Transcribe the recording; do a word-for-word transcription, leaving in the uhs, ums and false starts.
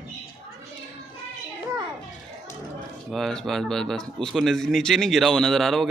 बस बस बस बस, उसको नीचे नहीं गिरा हुआ नज़र आ रहा होगा।